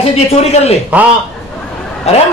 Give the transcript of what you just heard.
पैसे दिए, चोरी कर ले? हाँ। अरे।